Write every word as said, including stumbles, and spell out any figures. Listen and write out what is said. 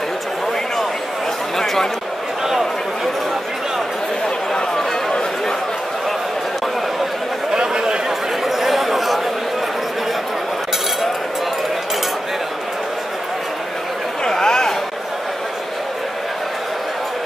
Ocho años.